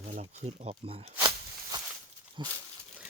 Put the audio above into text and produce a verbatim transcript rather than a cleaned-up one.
กำลังขึ้นออกมา